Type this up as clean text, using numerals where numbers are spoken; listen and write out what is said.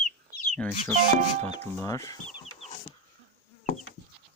Evet, çok tatlılar.